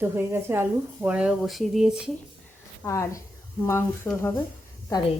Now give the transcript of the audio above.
তো হয়ে গেছে আলু, কড়াইও বসিয়ে দিয়েছি, আর মাংস হবে তার এই।